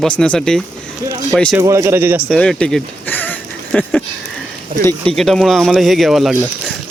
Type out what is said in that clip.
बसण्यासाठी पैसे गोळा करायचे जास्त आहे. तिकिटामुळं आम्हाला हे घ्यावं लागलं.